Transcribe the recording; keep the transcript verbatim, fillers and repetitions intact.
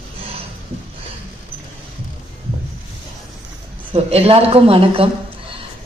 So எல்லாருக்கும் வணக்கம்.